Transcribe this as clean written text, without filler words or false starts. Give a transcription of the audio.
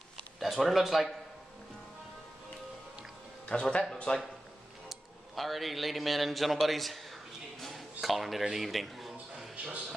That's what it looks like. That's what that looks like. Alrighty, lady men and gentle buddies, calling it an evening.